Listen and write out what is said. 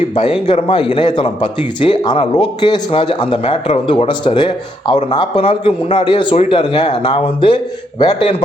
பயங்கரமாக இணையதளம் பற்றிக்கிச்சு. ஆனால் லோகேஷ் ராஜ் அந்த மேட்டரை வந்து உடச்சிட்டாரு. அவர் 40 நாளுக்கு முன்னாடியே சொல்லிட்டாருங்க, நான் வந்து வேட்டையன்.